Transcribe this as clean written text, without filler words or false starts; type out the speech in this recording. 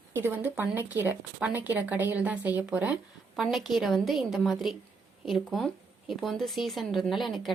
இது வந்து பண்ணைக்கீரை கடையில் தான் செய்ய போகிறேன். பண்ணைக்கீரை வந்து இந்த மாதிரி இருக்கும். இப்போ வந்து சீசன்றதுனால எனக்கு.